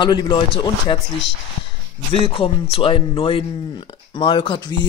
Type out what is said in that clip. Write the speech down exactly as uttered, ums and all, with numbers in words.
Hallo liebe Leute und herzlich willkommen zu einem neuen Mario Kart Wii.